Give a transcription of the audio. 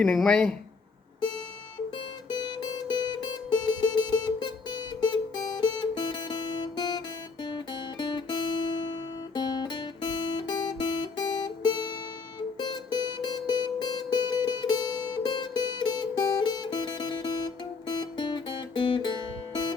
หนึ่งไหม